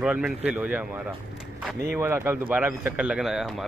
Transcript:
Enrolment fill हो जाए हमारा। नहीं हुआ था, कल दोबारा भी चक्कर लगना है हमारा।